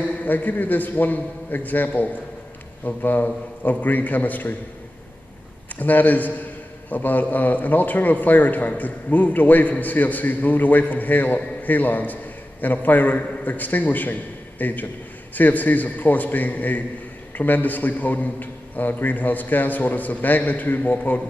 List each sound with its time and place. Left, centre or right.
0.2 s a man's voice: left
5.8 s a man's voice: left